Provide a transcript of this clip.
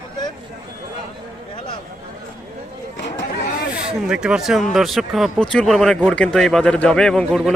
দেখতে পাচ্ছেন দর্শক, প্রচুর পরিমাণে গুড় কিন্তু এই বাজারে যাবে এবং গুড়গুলো।